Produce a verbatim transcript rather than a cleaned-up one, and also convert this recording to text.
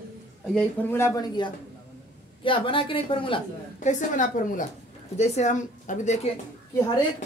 यही फार्मूला बन गया। क्या बना कि नहीं फार्मूला? कैसे बना फार्मूला? तो जैसे हम अभी देखें कि हर एक।